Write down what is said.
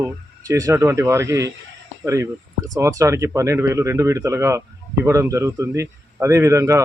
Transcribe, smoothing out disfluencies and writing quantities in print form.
చేసినటువంటి వారికి మరి సంవత్సరానికి 12,000 రెండు విడతలుగా ఇవ్వడం జరుగుతుంది. అదేవిధంగా.